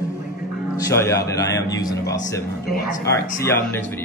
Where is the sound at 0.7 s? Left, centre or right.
Centre.